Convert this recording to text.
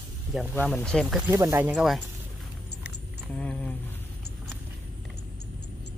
Giờ qua mình xem cái phía bên đây nha các bạn.